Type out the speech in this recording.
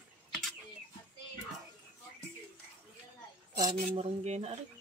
Parang marunggay na rin.